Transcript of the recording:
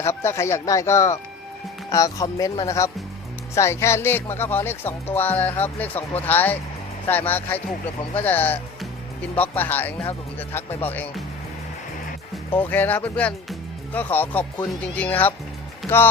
ครับ ถ้าใครอยากได้ก็ คอมเมนต์มานะครับ ใส่แค่เลขมาก็พอเลข 2 ตัวนะครับ เลข 2 ตัวท้าย ใส่มาใครถูกเดี๋ยวผมก็จะ inbox ไปหาเองนะครับเดี๋ยวผมจะทักไปบอกเอง โอเคนะครับเพื่อนๆ ก็ขอขอบคุณจริง ๆนะครับ ก็